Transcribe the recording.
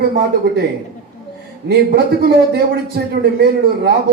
మాట ఒకటే, నీ బ్రతుకులో దేవుడిచ్చేటువంటి మేలులు రాబో.